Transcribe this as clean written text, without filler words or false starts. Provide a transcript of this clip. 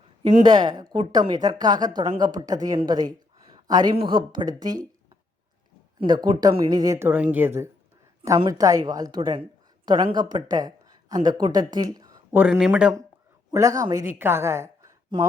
இந்த கூட்டம் எதற்காக தொடங்கப்பட்டது என்பதை அறிமுகப்படுத்தி இந்த கூட்டம் இனிதே தொடங்கியது. தமிழ்த்தாய் வாழ்த்துடன் தொடங்கப்பட்ட அந்த கூட்டத்தில் ஒரு நிமிடம் உலக அமைதிக்காக.